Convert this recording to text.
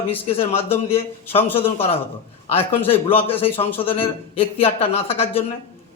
মিসকেসের মাধ্যম দিয়ে সংশোধন করা হতো। আর এখন সেই ব্লকে সেই সংশোধনের এখতিয়ারটা না থাকার জন্যে।